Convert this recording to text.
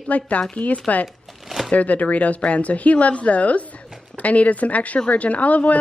Like Takis, but they're the Doritos brand, so he loves those. I needed some extra virgin olive oil.